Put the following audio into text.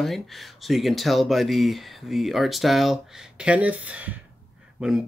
So you can tell by the art style. Kenneth, I'm going to